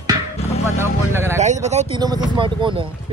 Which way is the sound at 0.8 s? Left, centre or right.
Centre.